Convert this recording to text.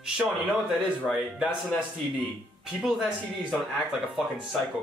Sean, you know what that is, right? That's an STD. People with STDs don't act like a fucking psycho.